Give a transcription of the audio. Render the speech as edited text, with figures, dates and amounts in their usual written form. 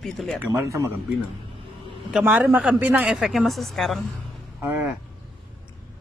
Itu lihat. Kemarin saya makan pinang. Kemarin makan pinang efeknya masa sekarang. Eh.